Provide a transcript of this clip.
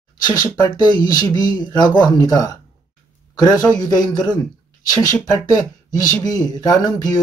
78대 22라고 합니다. 그래서 유대인들은 78대 22라는 비율.